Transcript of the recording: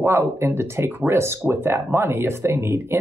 Out and to take risk with that money if they need.